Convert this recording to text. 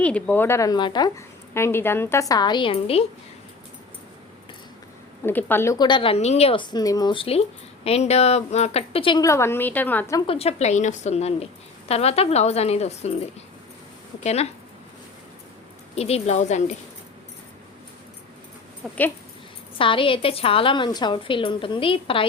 ఇది బోర్డర్ అనమాట. అండ్ ఇదంతా శారీ అండి. మనకి పళ్ళు కూడా రన్నింగే వస్తుంది మోస్ట్లీ. అండ్ కట్టు చెంగులో 1 మీటర్ మాత్రం కొంచెం ప్లెయిన్ వస్తుందండి. తర్వాత బ్లౌజ్ అనేది వస్తుంది. ఓకేనా? ఇది బ్లౌజ్ అండి. ఓకే, శారీ అయితే చాలా మంచి అవుట్ఫీల్ ఉంటుంది. ప్రైస్.